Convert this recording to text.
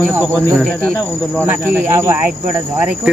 माथि अब हाइटबाट झरेको।